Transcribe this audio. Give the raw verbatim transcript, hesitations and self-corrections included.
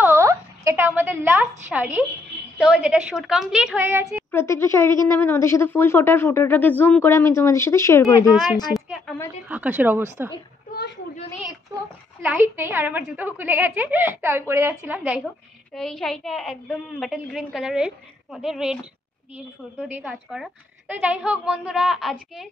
তো এটা আমাদের লাস্ট শাড়ি, তো যেটা শ্যুট কমপ্লিট হয়ে গেছে। প্রত্যেকটা শাড়ি কিন্তু আমি তোমাদের সাথে ফুল ফটো আর ফটোটাকে জুম করে আমি তোমাদের সাথে শেয়ার করে দিয়েছি। আজকে আমাদের আকাশের অবস্থা, একটুও সূর্য নেই, একটু লাইট নেই, আর আমার জুতোও খুলে গেছে, তো আমি পরে যাচ্ছিলাম। যাই হোক, তো এই শাড়িটা একদম বাটল গ্রিন কালারের মধ্যে রেড দিয়ে সুতো দিয়ে কাজ করা। তো যাই হোক বন্ধুরা, আজকে।